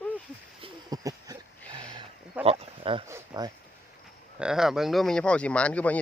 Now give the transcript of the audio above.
ขอ อ่ะ ไป เบิ่งดูแม่ยายเผาสิหมานคือพ่อใหญ่